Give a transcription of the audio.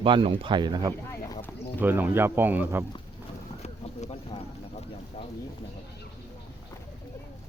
บ้านหนองไผ่นะครับ อำเภอหนองยาป้องนะครับ อำเภอบ้านฉางนะครับยามเช้านี้นะครับ